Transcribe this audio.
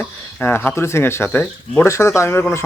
হাতুড়ি সিংয়ের সাথে। বোর্ডের সাথে তামিমের কোনো